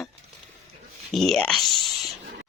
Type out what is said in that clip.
Yes.